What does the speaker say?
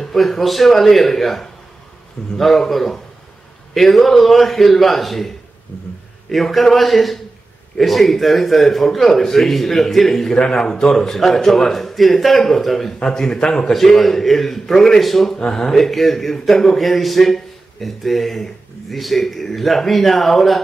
Después José Valerga, no lo conozco. Eduardo Ángel Valle. Y Oscar Valles, ese guitarrista de folclore, pero tiene el gran autor, el Cacho Valle. Tiene tangos también. Ah, tiene tangos Cacho Valle. El Progreso, es que el tango que dice, dice que las minas ahora.